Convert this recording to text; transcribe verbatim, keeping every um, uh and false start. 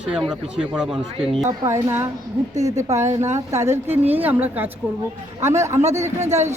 আমরা পিছিয়ে পড়া মানুষকে নিয়ে পায় না, ঘুরতে যেতে পারে না, তাদেরকে নিয়েই আমরা কাজ করব। আমরা আমাদের এখানে যারা।